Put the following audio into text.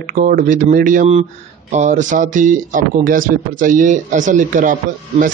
Code with medium और साथ ही आपको गैस पेपर चाहिए, ऐसा लिखकर आप मैसेज।